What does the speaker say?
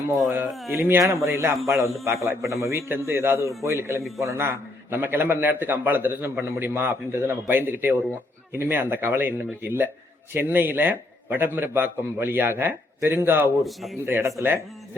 நம்ம எளிமையான முறையில் அம்பாளை வந்து பார்க்கலாம். இப்போ நம்ம வீட்டிலேருந்து ஏதாவது ஒரு கோயில் கிளம்பி போனோம்னா நம்ம கிளம்புற நேரத்துக்கு அம்பாளை தரிசனம் பண்ண முடியுமா அப்படின்றத நம்ம பயந்துக்கிட்டே வருவோம். இனிமே அந்த கவலை நம்மளுக்கு இல்லை. சென்னையில வடபெரும்பாக்கம் வழியாக பெருங்காவூர் அப்படின்ற இடத்துல